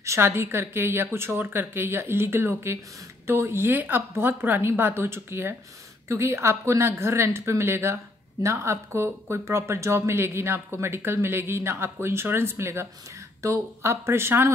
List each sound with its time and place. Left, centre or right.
0.0 s speech: right